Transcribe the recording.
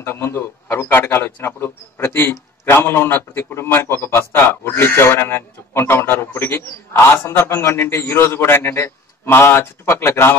అంతకుముందు కరువు కాటకాలు వచ్చినప్పుడు ప్రతి గ్రామంలో ఉన్న ప్రతి కుటుంబానికి ఒక బస్తా వడ్లు ఇచ్చేవారని చెప్పుకుంటూ ఉంటారు ఇప్పటికి. ఆ సందర్భంగా ఏంటంటే ఈ రోజు కూడా ఏంటంటే మా చుట్టుపక్కల గ్రామ.